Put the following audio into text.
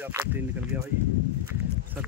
आपका तेल निकल गया भाई। सब।